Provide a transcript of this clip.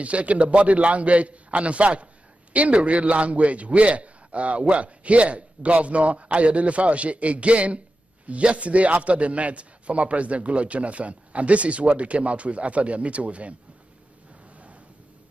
Checking the body language, and in fact, in the real language, where, well, here, Governor Ayodele Fayose again, yesterday after they met former President Goodluck Jonathan, and this is what they came out with after their meeting with him.